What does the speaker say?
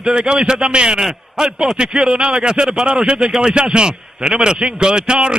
De cabeza también. Al poste izquierdo, nada que hacer para Rollete, el cabezazo del número 5 de Thor.